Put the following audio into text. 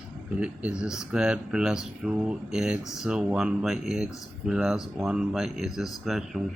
X square plus two x one by x plus one by x square সমান।